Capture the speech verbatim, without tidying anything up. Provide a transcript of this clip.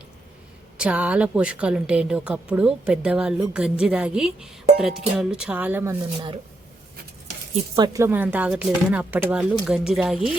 చాలా పోషకాలు ఉంటాయండి. ఒకప్పుడు పెద్దవాళ్ళు గంజి తాగి బ్రతికిన వాళ్ళు చాలామంది ఉన్నారు. ఇప్పట్లో మనం తాగట్లేదు, కానీ అప్పటి వాళ్ళు గంజి తాగి.